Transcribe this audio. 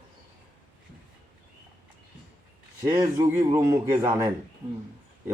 সে যোগী ব্রহ্মকে জানেন।